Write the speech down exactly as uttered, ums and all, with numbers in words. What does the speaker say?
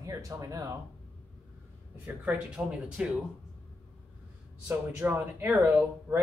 Here, tell me now. If you're correct, you told me the two. So we draw an arrow right.